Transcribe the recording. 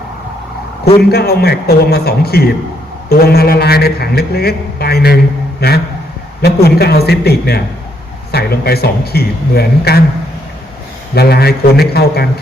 คุณก็เอาแม็กตวงมา2ขีดตวงมาละลายในถังเล็กๆใบหนึ่งนะ แล้วคุณก็เอาซิตริกเนี่ย ใส่ลงไป2ขีดเหมือนกัน ละลายคนให้เข้ากัน